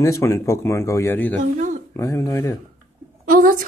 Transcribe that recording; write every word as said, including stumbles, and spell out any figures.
This one in Pokemon Go yet either. Why not? I have no idea. Oh, that's